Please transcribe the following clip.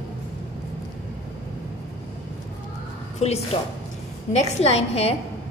Full stop. Next line है।